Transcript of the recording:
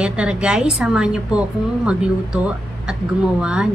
Kaya tara guys, samahan niyo po akong magluto at gumawa.